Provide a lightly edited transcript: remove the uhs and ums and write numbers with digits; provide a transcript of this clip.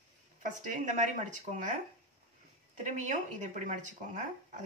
First இந்த மாதிரி மடிச்சுக்கோங்க. திரும்பியும் இதை இப்படி மடிச்சுக்கோங்க.